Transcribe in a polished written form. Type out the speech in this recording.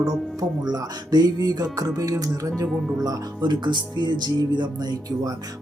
ദൈവിക കൃപയിൽ നിറഞ്ഞുകൊണ്ടുള്ള ഒരു ക്രിസ്തീയ ജീവിതം നയിക്കുവാൻ.